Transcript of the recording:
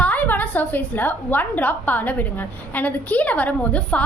சாய்வான சர்ஃபேஸில் 1 ட்ராப் பாலை விடுங்க. அண்ட் அது கீழே வரும்போது.